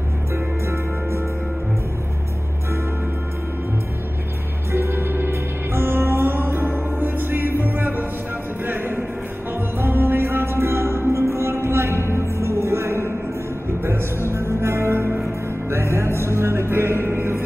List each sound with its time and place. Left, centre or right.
4.7 s music: right
17.1 s mantra: right